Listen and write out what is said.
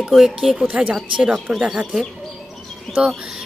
কে কোথায় যাচ্ছে ডক্টর দেখাতে। তো।